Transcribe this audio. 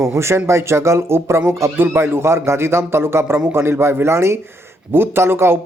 હુસેનભાઈ ચગલ, ઉપપ્રમુખ અબ્દુલભાઈ લુહાર, ગાંધીધામ તાલુકા પ્રમુખ અનિલભાઈ વિલાણી, ભુજ તાલુકા.